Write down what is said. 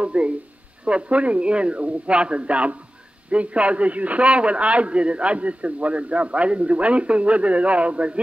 For putting in "what a dump," because as you saw when I did it, I just said, "What a dump." I didn't do anything with it at all, but